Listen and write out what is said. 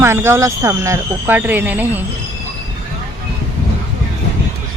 माणगावलाच थांबणार. ओका ट्रेन आहे ना ही.